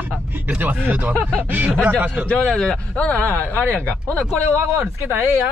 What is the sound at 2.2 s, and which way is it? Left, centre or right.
Speech, centre.